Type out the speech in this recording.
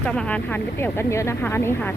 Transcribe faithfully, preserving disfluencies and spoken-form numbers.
จะมาทานก๋วยเตี๋ยวกันเยอะนะคะนี่ค่ะ